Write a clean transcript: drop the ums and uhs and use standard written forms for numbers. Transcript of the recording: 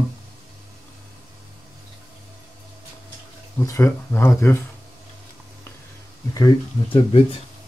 نطفئ الهاتف لكي نثبت.